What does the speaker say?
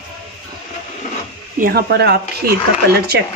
यहाँ पर आप खीर का कलर चेक।